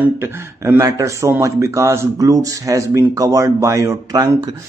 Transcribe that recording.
Matter so much because glutes has been covered by your trunk.